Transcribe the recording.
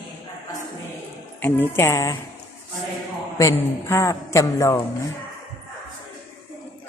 อันนี้จะ เป็นภาพจำลองนะ